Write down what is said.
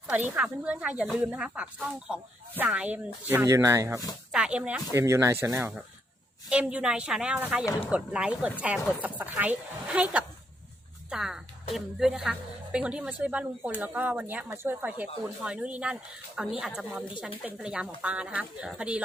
สวัสดีค่ะเพื่อนๆค่ะอย่าลืมนะคะ ฝากช่องของจ่าเอ็ม MU9 ครับ จ่าเอ็มเลยนะ MU9 Channel ครับ MU9 Channel นะคะ อย่าลืมกดไลค์กดแชร์กด Subscribe ให้กับ จ่าเอ็มด้วยนะคะ เป็นคนที่มาช่วยบ้านลุงพลแล้วก็วันนี้มาช่วยคอยเทปูนคอยนู่นนี่นั่นเอานี้อาจจะมอมดิฉันเป็นภรรยาหมอปลานะคะพอดี